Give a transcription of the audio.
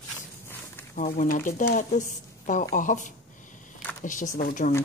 Well, when I did that, this fell off. It's just a little German.